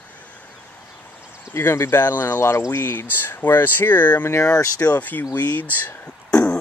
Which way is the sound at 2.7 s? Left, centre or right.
Left.